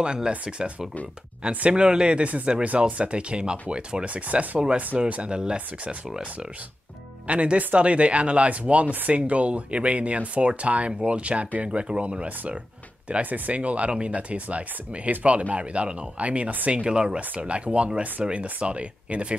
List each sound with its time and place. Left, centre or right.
0.0 s speech: right
4.1 s speech: right
7.2 s speech: right
17.2 s speech: right